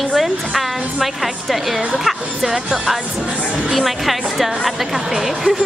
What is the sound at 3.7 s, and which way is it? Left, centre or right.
Speech, centre.